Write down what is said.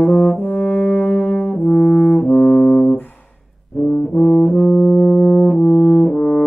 (no speech)